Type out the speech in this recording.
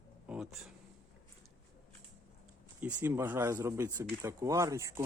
От. І всім бажаю зробити собі таку арочку.